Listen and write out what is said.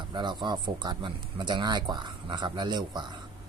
แล้วเราก็โฟกัสมันจะง่ายกว่านะครับ และเร็วกว่า